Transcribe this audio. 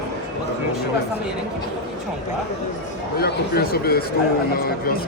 Bo siła samej ręki by to nie ciągła. No ja kupiłem sobie stół na gwiazdkę.